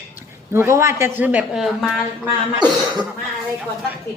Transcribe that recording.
หนูก็ว่าจะซื้อแบบมาอะไรก่อนสัก10